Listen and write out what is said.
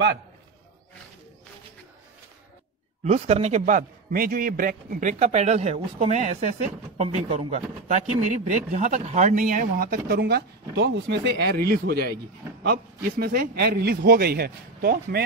बाद लूज करने के बाद मैं जो ये ब्रेक का पैडल है उसको मैं ऐसे ऐसे पंपिंग करूंगा ताकि मेरी ब्रेक जहां तक हार्ड नहीं आए वहां तक करूंगा तो उसमें से एयर रिलीज हो जाएगी। अब इसमें से एयर रिलीज हो गई है तो मैं।